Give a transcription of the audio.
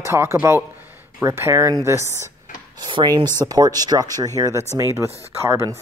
Talk about repairing this frame support structure here that's made with carbon.